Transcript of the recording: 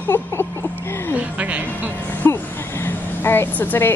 Okay. Alright, so today